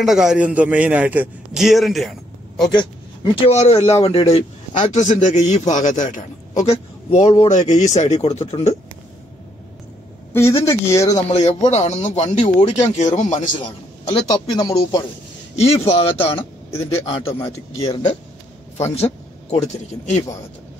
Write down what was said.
കാര്യം എന്തോ മെയിനായിട്ട് ഗിയറിന്റെയാണ്. ഓക്കെ, മിക്കവാറും എല്ലാ വണ്ടിയുടെയും ആക്ട്രസിന്റെ ഒക്കെ ഈ ഭാഗത്തായിട്ടാണ്. ഓക്കെ, വോൾവോയുടെയൊക്കെ ഈ സൈഡിൽ കൊടുത്തിട്ടുണ്ട്. അപ്പൊ ഇതിന്റെ ഗിയർ നമ്മൾ എവിടാണെന്ന് വണ്ടി ഓടിക്കാൻ കയറുമ്പോൾ മനസ്സിലാക്കണം, അല്ലെ തപ്പി നമ്മുടെ ഊപ്പാട്. ഈ ഭാഗത്താണ് ഇതിന്റെ ഓട്ടോമാറ്റിക് ഗിയറിന്റെ ഫംഗ്ഷൻ കൊടുത്തിരിക്കുന്നത്, ഈ ഭാഗത്ത്.